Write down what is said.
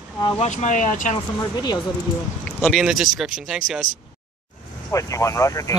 Watch my channel for more videos I'll be doing. They'll be in the description. Thanks, guys. Whiskey 1, Roger.